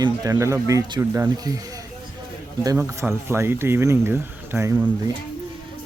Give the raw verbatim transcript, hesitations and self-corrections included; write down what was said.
ఇంత ఎండలో బీచ్ చూడడానికి అంటే మాకు ఫల్ flight evening time ఉంది.